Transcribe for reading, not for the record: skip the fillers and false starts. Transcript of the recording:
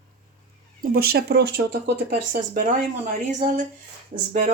Ну, бо ще проще, отако тепер все збираємо, нарізали, збираємо.